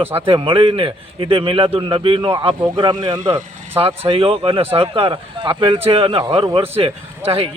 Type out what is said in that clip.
સાથે મળીને ઈદે મિલાદુન નબીનો આ પ્રોગ્રામની અંદર સાથ, સહયોગ અને સહકાર આપેલ છે અને હર વર્ષે ચાહે.